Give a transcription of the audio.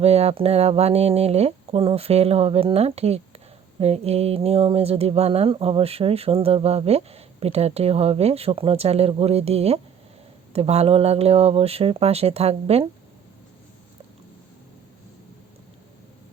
আপনারা বানিয়ে নিলে কোনো ফেল হবেন না। ঠিক এই নিয়মে যদি বানান অবশ্যই সুন্দরভাবে পিঠাটি হবে শুকনো চালের গুঁড়ি দিয়ে। তো ভালো লাগলে অবশ্যই পাশে থাকবেন।